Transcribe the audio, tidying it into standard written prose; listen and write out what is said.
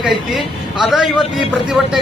ಐತಿ. ಅದ ಇವತ್ತು ಈ ಪ್ರತಿಭಟನೆ.